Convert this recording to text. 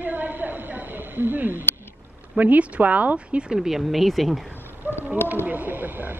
When he's 12, he's going to be amazing. He's going to be a superstar.